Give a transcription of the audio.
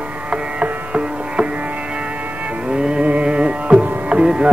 (no speech)